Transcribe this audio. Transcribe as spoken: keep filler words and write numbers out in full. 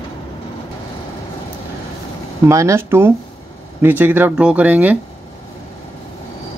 Minus two नीचे की तरफ ड्रॉ करेंगे।